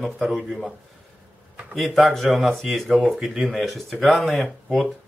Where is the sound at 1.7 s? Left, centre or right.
Centre.